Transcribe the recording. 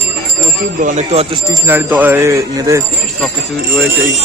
প্রচুর দোকান দেখতে পাচ্ছ, স্টেশনারি মেয়েদের সব কিছু রয়েছে। এই।